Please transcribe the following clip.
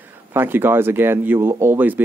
Thank you guys again. You will always be